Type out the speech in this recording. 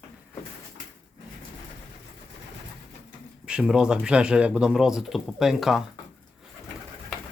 Przy mrozach myślałem, że jak będą mrozy, to to popęka.